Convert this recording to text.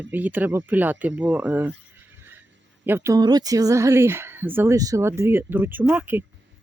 Її треба пиляти, бо я в тому році взагалі залишила дві дручумаки.